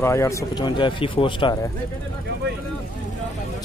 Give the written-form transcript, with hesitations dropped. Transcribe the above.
Swaraj 855 FE 4 star है।